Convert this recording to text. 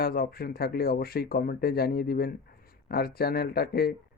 Option থাকলে অবশ্যই কমেন্টে জানিয়ে দিবেন। আর চ্যানেলটাকে।